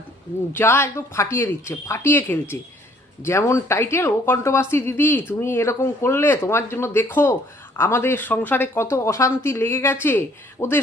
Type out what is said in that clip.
যা একদম ফাটিয়ে দিচ্ছে, ফাটিয়ে খেলছে। যেমন টাইটেল, ও কন্ট্রোভার্সি দিদি তুমি এরকম করলে তোমার জন্য দেখো আমাদের সংসারে কত অশান্তি লেগে গেছে, ওদের।